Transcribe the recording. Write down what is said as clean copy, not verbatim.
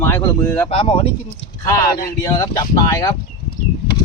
ไม้คนละมือครับ ปลาหมอนี่กิน ฆ่าอย่างเดียวครับ จับตายครับ